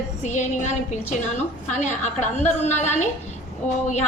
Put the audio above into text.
సిఐని కానీ పిలిచినాను. కానీ అక్కడ అందరు ఉన్నా కానీ.